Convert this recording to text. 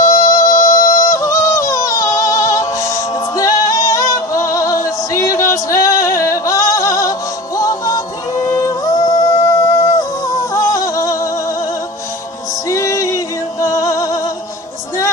З неба, зірка з неба покотила, зірка з неба.